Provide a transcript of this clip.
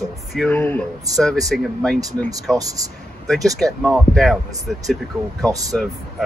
or fuel or servicing and maintenance costs, they just get marked down as the typical costs of